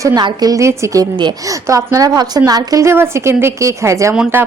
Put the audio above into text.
নারকেল দিয়ে চিকেন দিয়ে। তো আপনারা ভাবছেন নারকেল দিয়ে বা চিকেন দিয়ে কে খায়, যেমনটা।